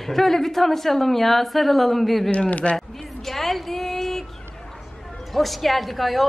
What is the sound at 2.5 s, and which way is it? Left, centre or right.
Speech, left.